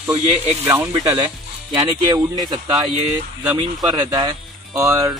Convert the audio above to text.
तो ये एक ग्राउंड बीटल है, यानी कि ये उड़ नहीं सकता, ये ज़मीन पर रहता है और